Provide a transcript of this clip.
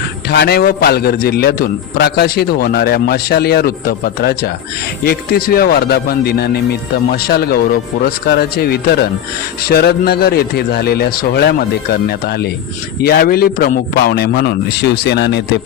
ठाणे व पालघर जिल्ह्यातून प्रकाशित होणाऱ्या मशाल या वृत्तपत्राच्या 31व्या वर्धापन दिनानिमित्त मशाल गौरव पुरस्काराचे वितरण शरदनगर येथे झालेल्या सोहळ्यामध्ये करण्यात आले. यावेळी प्रमुख पाहुणे म्हणून शिवसेना नेते.